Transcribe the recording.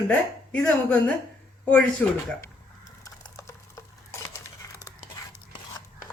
ഇത് നമുക്കൊന്ന് ഒഴിച്ചു കൊടുക്കാം.